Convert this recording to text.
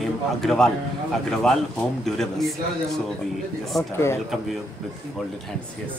Agrawal Home Durables. So we just welcome you with folded hands. Yes.